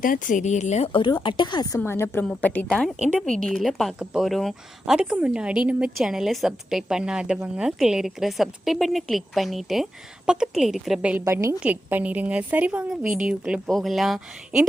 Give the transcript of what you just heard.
சீரியலில் ஒரு அட்டகாசமான ப்ரோமோ பற்றி தான் இந்த வீடியோவில் பார்க்க போகிறோம். அதுக்கு முன்னாடி நம்ம சேனலை சப்ஸ்கிரைப் பண்ணாதவங்க கீழே இருக்கிற சப்ஸ்கிரைப் பட்டனை கிளிக் பண்ணிவிட்டு பக்கத்தில் இருக்கிற பெல் பட்டனையும் கிளிக் பண்ணிடுங்க. சரி வாங்க வீடியோக்குள்ளே போகலாம். இந்த